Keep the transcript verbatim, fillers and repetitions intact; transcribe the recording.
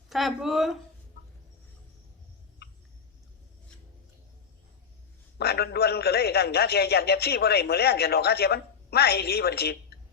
ค่ะปู่ มาด่วนๆก็เลยนั่นถ้าเทียยัน เอฟ ซี บ่ได้มื้อแลงกันดอกถ้าเทียมันมาอีหลีบัดที